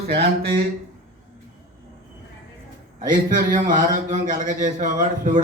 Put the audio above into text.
శాంతి, ఐశ్వర్యం, ఆరోగ్యం కలగజేసేవాడు శివుడు.